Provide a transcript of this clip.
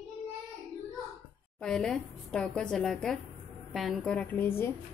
पहले स्टोव को जलाकर पैन को रख लीजिए।